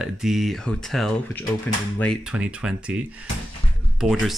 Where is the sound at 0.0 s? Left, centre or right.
Centre.